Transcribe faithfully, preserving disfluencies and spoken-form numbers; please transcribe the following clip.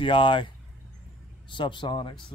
I Subsonics.